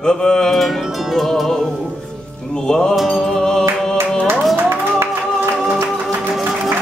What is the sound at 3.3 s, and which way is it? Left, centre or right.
Music, centre.